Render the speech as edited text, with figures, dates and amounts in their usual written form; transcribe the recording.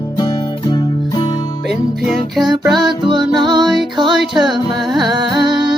เป็นเพียงแค่ปลาตัวน้อยคอยเธอมาหา